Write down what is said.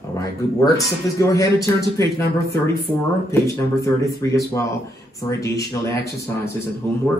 All right, good work. So please go ahead and turn to page number 34, page number 33 as well for additional exercises and homework.